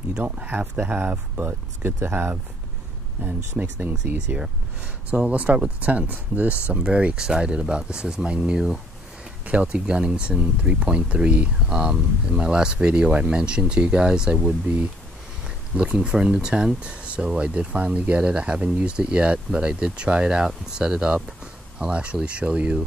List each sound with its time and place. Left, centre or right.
0.2 s speech: right
3.2 s speech: right